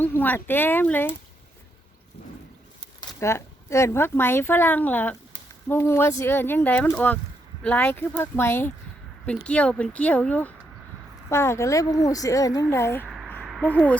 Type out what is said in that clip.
หัวเต็มเลย ก็เอิ้นผักไหมฝรั่งล่ะบ่ฮู้ว่าสิเอิ้นจั่งใดมันออกหลายคือผักไหม เป็นเกี้ยวเป็นเกี้ยวอยู่ ป้าก็เลยบ่ฮู้สิเอิ้นจั่งใด บ่ฮู้